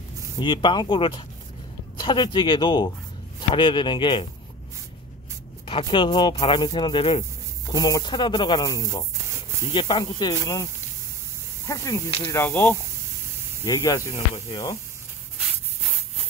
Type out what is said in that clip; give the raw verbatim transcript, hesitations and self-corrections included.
이 빵꾸를 차, 찾을 적에도 잘해야 되는 게, 박혀서 바람이 새는 데를 구멍을 찾아 들어가는 거, 이게 빵꾸 떼는 핵심 기술이라고 얘기할 수 있는 것이에요.